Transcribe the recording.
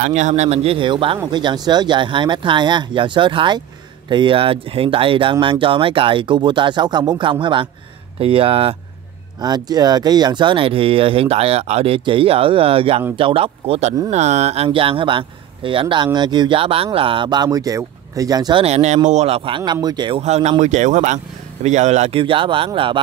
Bạn nha, hôm nay mình giới thiệu bán một cái dàn sớ dài 2m2 ha, dàn sớ Thái. Thì hiện tại đang mang cho máy cày Kubota 6040 các bạn. Thì cái dàn sớ này thì hiện tại ở địa chỉ ở gần Châu Đốc của tỉnh An Giang các bạn. Thì ảnh đang kêu giá bán là 30 triệu. Thì dàn sớ này anh em mua là khoảng 50 triệu, hơn 50 triệu các bạn. Thì bây giờ là kêu giá bán là